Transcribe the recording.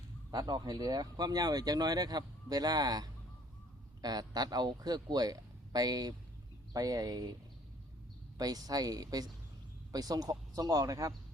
ตัดออกให้เหลือความยาวอีกจักหน้อยนะครับ เวลา ตัดเอาเครือกล้วยไป ใส่ไปส่งออกนะครับ